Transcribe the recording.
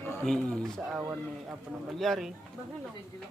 Sa awa ni Apo ng Balyari.